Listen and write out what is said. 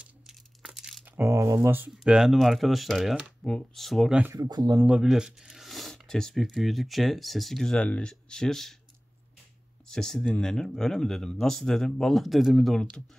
Aa, vallahi beğendim arkadaşlar ya. Bu slogan gibi kullanılabilir. Tesbih büyüdükçe sesi güzelleşir. Sesi dinlenir. Öyle mi dedim? Nasıl dedim? Vallahi dediğimi de unuttum.